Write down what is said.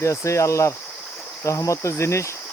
আছে আল্লাহর রহমতের জিনিস।